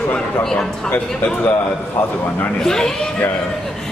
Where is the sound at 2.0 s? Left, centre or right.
Left.